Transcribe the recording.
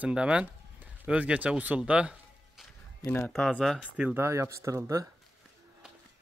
O'zgacha usulda, yine toza stilda yopishtirildi.